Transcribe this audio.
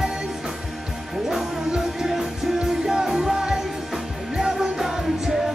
Wanna look into your eyes. I never got a chance.